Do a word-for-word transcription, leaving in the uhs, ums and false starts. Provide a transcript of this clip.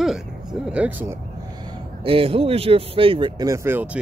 Good, good, excellent. And who is your favorite N F L team?